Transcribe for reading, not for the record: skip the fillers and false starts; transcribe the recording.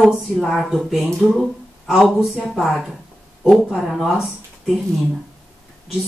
Oscilar do pêndulo, algo se apaga, ou para nós, termina. De